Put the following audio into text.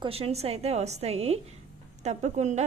Questions అయితే వస్తాయి తప్పకుండా.